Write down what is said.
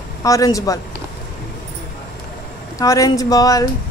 Orange ball, orange ball.